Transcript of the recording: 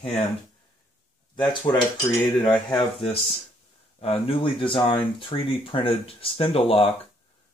Hand. That's what I've created. I have this newly designed 3D printed spindle lock.